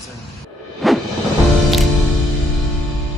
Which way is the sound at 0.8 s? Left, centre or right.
Centre.